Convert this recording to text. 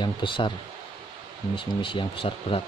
Yang besar, mimis-mimis yang besar berat.